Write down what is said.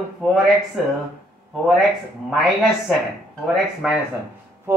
4x 4x minus 7, 4x minus 1.